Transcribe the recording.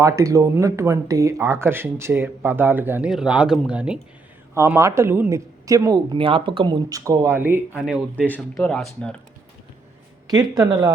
వాటిల్లో ఉన్నటువంటి ఆకర్షించే పదాలు కానీ, రాగం కానీ, ఆ మాటలు నిత్యము జ్ఞాపకం ఉంచుకోవాలి అనే ఉద్దేశంతో రాసినారు. కీర్తనల.